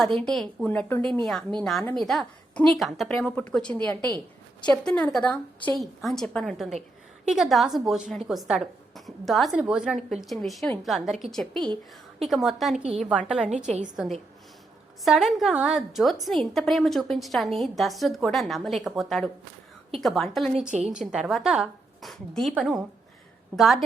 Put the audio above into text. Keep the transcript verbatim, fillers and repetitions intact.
అదేంటే ఉన్నట్టుండి మీ మీ నాన్న మీద నీకు అంత ప్రేమ పుట్టుకొచ్చింది అంటే, చెప్తున్నాను కదా చెయ్యి అని చెప్పనంటుంది. ఇక దాసు భోజనానికి వస్తాడు. దాసుని భోజనానికి పిలిచిన విషయం ఇంట్లో అందరికీ చెప్పి ఇక మొత్తానికి వంటలన్నీ చేయిస్తుంది. సడన్గా జ్యోత్స్న ఇంత ప్రేమ చూపించడాన్ని దశరథ్ కూడా నమ్మలేకపోతాడు. ఇక వంటలన్నీ చేయించిన తర్వాత దీపను గార్డెన్.